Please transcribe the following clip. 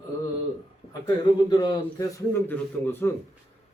아까 여러분들한테 설명드렸던 것은